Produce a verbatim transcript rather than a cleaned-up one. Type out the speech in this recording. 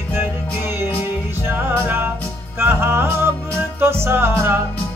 करके इशारा कहा अब तो सारा।